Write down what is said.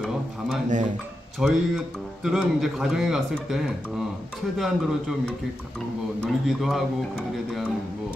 다만 이제 저희들은 이제 가정에 갔을 때 최대한도로 좀 이렇게 뭐 놀기도 하고 그들에 대한 뭐.